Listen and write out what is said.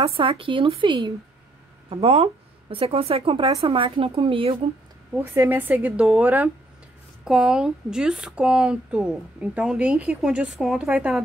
Passar aqui no fio, tá bom? Você consegue comprar essa máquina comigo, por ser minha seguidora, com desconto. Então, o link com desconto vai estar na